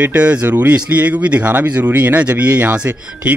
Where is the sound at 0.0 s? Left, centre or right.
Right.